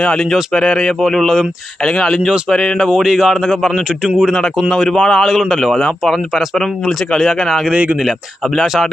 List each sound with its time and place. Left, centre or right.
0.2 s speech: centre
0.5 s a man's voice: centre
2.9 s a man's voice: centre
3.2 s speech: centre
4.9 s a man's voice: centre
5.3 s speech: centre
7.7 s speech: right